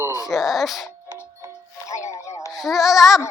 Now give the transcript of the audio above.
Sus. Shut up.